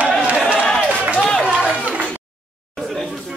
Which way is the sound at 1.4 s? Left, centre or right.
Right.